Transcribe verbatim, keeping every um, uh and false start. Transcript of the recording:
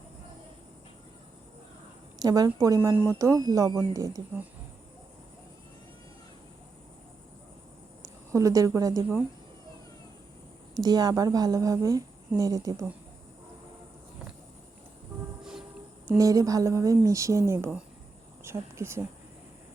এবার পরিমাণ মতো লবণ দিয়ে দিব, হলুদের গুঁড়া দিব, দিয়ে আবার ভালোভাবে নেড়ে দেব। নেড়ে ভালোভাবে মিশিয়ে নেব সব কিছু।